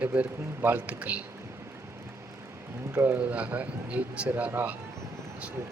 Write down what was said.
பேருக்கும் வாழ்த்துக்கள். மூன்றாவதாக ஜெயிச்சிறாரா?